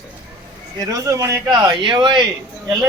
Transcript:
ఈరోజు మన యొక్క ఏవై.